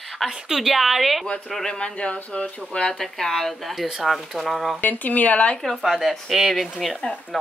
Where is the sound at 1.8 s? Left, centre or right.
Left.